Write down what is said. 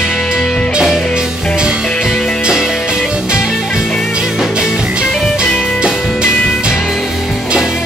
(no speech)